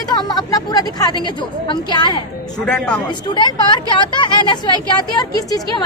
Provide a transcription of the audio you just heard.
तो हम अपना पूरा दिखा देंगे जोश, हम क्या है, student power. Student power क्या होता है, NSUI क्या होती है और किस चीज की।